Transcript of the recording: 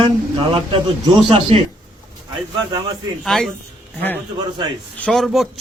কালারটা তো জোস আসে। আইসবার দামাসিন, হ্যাঁ। সর্বোচ্চ বড় সাইজ। সর্বোচ্চ।